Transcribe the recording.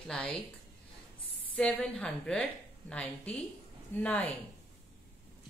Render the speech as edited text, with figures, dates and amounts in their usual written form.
Like 799.